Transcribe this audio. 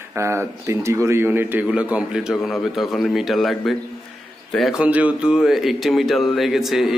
তিনটি করে ইউনিট, এগুলো কমপ্লিট যখন হবে তখন মিটার লাগবে। তো এখন যেহেতু একটি মিটার লেগেছে,